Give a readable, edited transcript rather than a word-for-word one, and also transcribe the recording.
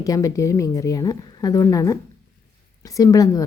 കഴിക്കാൻ പറ്റിയൊരു മീൻകറിയാണ്. അതുകൊണ്ടാണ് സിമ്പിളെന്ന് പറയുന്നത്.